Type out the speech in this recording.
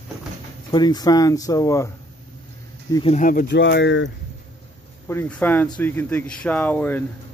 Putting fans so you can have a dryer, putting fans so you can take a shower and